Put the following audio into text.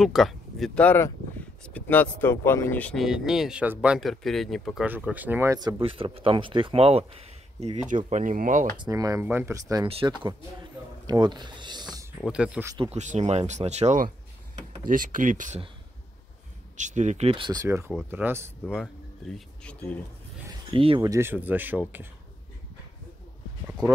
Сука, Витара с 15 по нынешние дни. Сейчас бампер передний покажу, как снимается быстро, потому что их мало и видео по ним мало. Снимаем бампер, ставим сетку. Вот эту штуку снимаем сначала. Здесь клипсы. 4 клипса сверху. Вот раз, два, три, четыре. И вот здесь вот защелки. Аккуратно.